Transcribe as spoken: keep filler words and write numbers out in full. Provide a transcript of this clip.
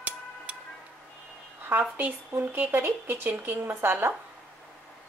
Half tea spoon के करीब kitchen king मसाला।